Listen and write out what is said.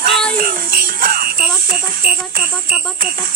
Hayır. Kabak yatak yatak kabak kabak yatak.